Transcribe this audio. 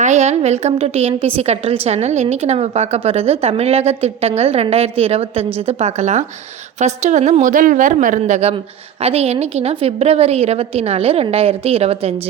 Hi all, welcome to TNPSC கற்றல் channel. இன்றைக்கி நம்ம பார்க்க போகிறது தமிழக திட்டங்கள் 2025 பார்க்கலாம். ஃபஸ்ட்டு வந்து முதல்வர் மருந்தகம். அது என்றைக்குன்னா பிப்ரவரி 24, 2025.